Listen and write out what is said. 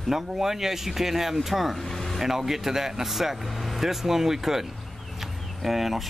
Number one, yes, you can have them turned, and I'll get to that in a second. This one we couldn't, and I'll show